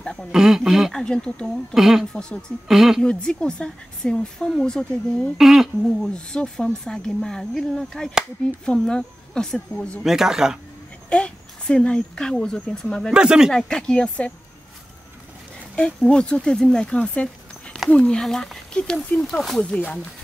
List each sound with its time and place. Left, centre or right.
0.0 s speech: centre
0.3 s speech: centre
0.9 s speech: centre
1.7 s speech: centre
2.1 s speech: centre
2.7 s speech: centre
3.0 s speech: centre
5.4 s speech: centre
6.0 s speech: centre
10.0 s speech: centre
11.1 s speech: centre
13.1 s speech: centre
13.5 s speech: centre
15.7 s speech: centre